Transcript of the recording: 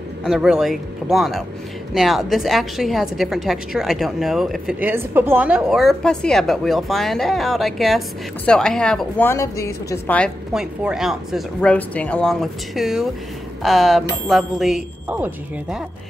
And they're really poblano. Now, this actually has a different texture. I don't know if it is a poblano or a pasilla, but we'll find out, I guess. So I have one of these, which is 5.4 ounces roasting, along with two lovely, oh, did you hear that?